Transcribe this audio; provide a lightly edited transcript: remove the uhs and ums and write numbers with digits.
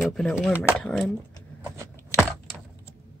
Open it one more time.